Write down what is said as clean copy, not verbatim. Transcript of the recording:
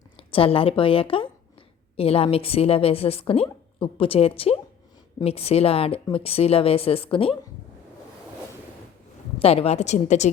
చల్లారిపోయాక ఇలా మిక్సీలో వేసేసుకుని ఉప్పు చేర్చి మిక్సీలో వేసేసుకుని తర్వాత చింత.